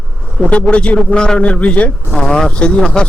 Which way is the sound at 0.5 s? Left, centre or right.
Left.